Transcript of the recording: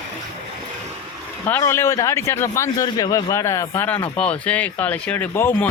ભાડો લેવો હોય તો 450, 500 રૂપિયા ભાઈ ભાડાનો ભાવ છે. કાળી શેરડી બહુ.